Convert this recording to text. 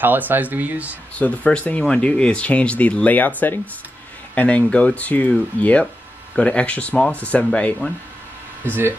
Pallet size do we use? So the first thing you want to do is change the layout settings and then go to, yep, go to extra small. It's a 7x8 one. Is it